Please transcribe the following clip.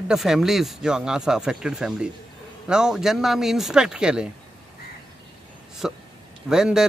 The families ज्यो हांगा आसा, अफेक्टेड फॅमिलीज. नाव जेन्ना आमी इन्स्पेक्ट केलें, so when there.